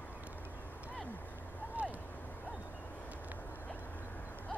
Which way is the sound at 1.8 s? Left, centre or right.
Right.